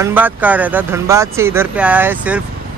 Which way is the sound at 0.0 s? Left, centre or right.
Centre.